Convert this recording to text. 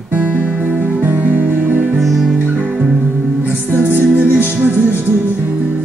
Оставьте мне лишь надежду.